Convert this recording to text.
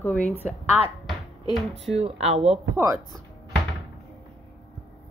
Going to add into our pot.